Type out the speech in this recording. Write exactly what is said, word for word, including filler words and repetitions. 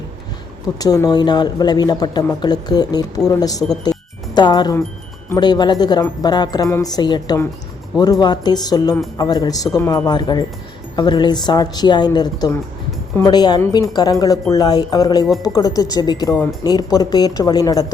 புற்று நோயினால் பலவீனப்பட்ட மக்களுக்கு நீர் பூரண சுகத்தை தாரும். உம்முடைய வலதுகரம் பராக்கிரமம் செய்யட்டும். ஒரு வார்த்தை சொல்லும், அவர்கள் சுகமாவார்கள். அவர்களை சாட்சியாய் நிறுத்தும். உம்முடைய அன்பின் கரங்களுக்குள்ளாய் அவர்களை ஒப்புக்கொடுத்து ஜெபிக்கிறோம். நீர் பொறுப்பேற்று வழி நடத்தும்.